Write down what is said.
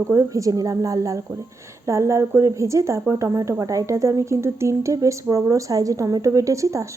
করে ভেজে নিলাম লাল লাল করে। লাল লাল করে ভেজে তারপর টমেটো বাটা, এটাতে আমি কিন্তু তিনটে বেশ বড় বড় সাইজে টমেটো বেটেছি, তার।